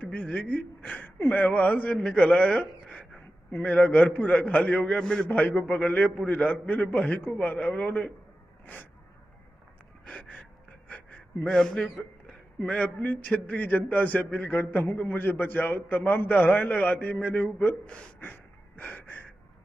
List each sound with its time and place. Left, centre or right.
0.0 s a sound: centre
0.5 s a man's voice: centre
5.3 s a man's voice: left
10.0 s gasp: centre
11.4 s a man's voice: centre
18.8 s gasp: left